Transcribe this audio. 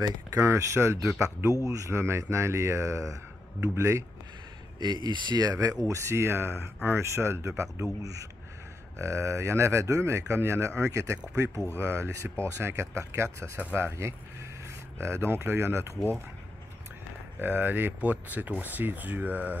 Avec un seul 2 par 12, là maintenant il est doublé. Et ici, il y avait aussi un seul 2 par 12. Il y en avait deux, mais comme il y en a un qui était coupé pour laisser passer un 4x4, ça ne servait à rien. Donc là, il y en a trois. Les poutres, c'est aussi du